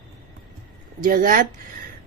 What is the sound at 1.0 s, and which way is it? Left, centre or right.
Speech, right.